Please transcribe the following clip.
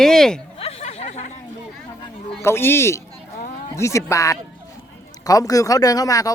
นี่ เก้าอี้20 บาท เขาคือเขาเดินเข้ามาเขา